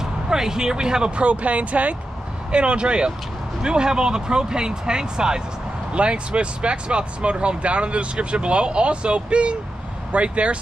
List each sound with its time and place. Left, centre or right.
0.0 s speech: centre; by 2.0 s right
2.5 s speech: right
5.9 s speech: right